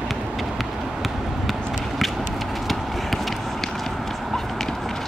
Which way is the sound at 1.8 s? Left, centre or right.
Centre.